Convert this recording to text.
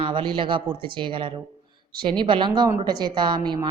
అవలీలగా పూర్తి చేయగలరు. శని బలంగా ఉండుట చేత మీ